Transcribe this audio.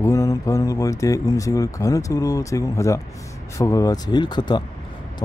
원하는 반응을 보일 때 음식을 간헐적으로 제공하자 효과가 제일 컸다.